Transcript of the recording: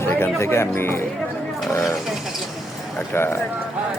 সেখান থেকে আমি একটা।